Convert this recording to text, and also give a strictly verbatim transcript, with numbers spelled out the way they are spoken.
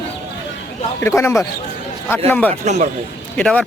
এটা কয় নাম্বার? আট নাম্বার। আট নম্বর ভাই। এটা আবার।